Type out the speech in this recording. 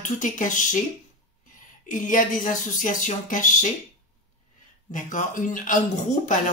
Tout est caché. Il y a des associations cachées, d'accord? Un groupe, alors.